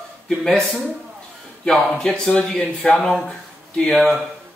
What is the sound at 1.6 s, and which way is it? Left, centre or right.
Speech, centre.